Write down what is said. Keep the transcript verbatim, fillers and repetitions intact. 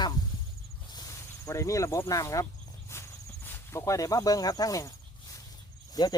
ำบ่ได้มีระบบน้ำครับ บ่ค่อยได้มาเบิ่งครับทั้งนี้ เดี๋ยวจะ